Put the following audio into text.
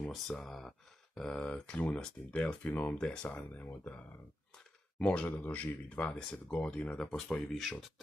Sa kljunastim delfinom, gde saznajemo da može da doživi 20 godina, da postoji više od